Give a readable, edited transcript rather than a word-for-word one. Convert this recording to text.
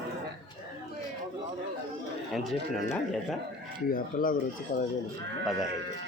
ఎంత చెప్పినా జత? ఈ పిల్ల గురించి 15,000. 15.